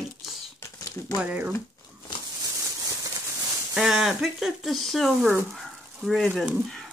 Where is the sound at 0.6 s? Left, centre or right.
Left.